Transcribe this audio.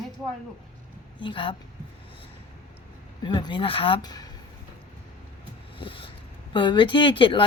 ให้ทั่วเลยลูก นี่ครับ เป็นแบบนี้นะครับ เปิดไว้ที่